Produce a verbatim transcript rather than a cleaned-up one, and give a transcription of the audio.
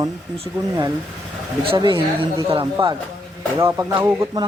Yung sigunyal, ibig sabihin hindi kalampag. Pero kapag nahugot mo ng